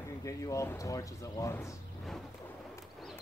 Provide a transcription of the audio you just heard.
I can get you all the torches at once.